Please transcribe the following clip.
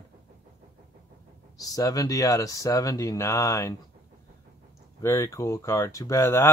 70 out of 79. Very cool card. Too bad that